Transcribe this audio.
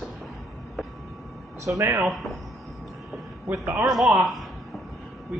So now, with the arm off, we